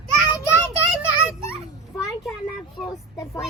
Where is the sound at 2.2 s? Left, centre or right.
Centre.